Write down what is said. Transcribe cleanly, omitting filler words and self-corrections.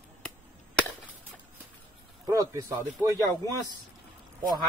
Pronto, pessoal, depois de algumas porradas.